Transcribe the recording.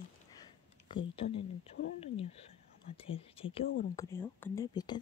그 이전에는 초록눈이었어요. 아마 제 기억으론 그래요. 근데 밑에.